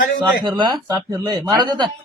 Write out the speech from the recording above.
साप फिरलं, साप फिरलंय महाराज येतात.